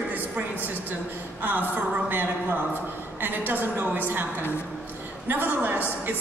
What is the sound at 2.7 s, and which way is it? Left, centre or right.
A woman's voice, right.